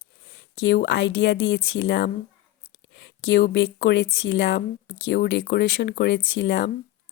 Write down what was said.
কেউ আইডিয়া দিয়েছিলাম, কেউ বেক করেছিলাম, কেউ ডেকোরেশন করেছিলাম।